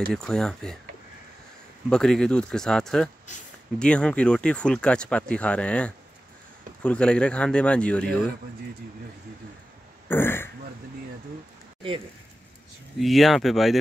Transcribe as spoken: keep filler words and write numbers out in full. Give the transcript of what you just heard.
देखो यहाँ पे बकरी के दूध के साथ गेहूं की रोटी फुल्का चपाती खा रहे हैं। फुल्का लग रहा है खाने मांझी हो रही हो। यहाँ पे भाई।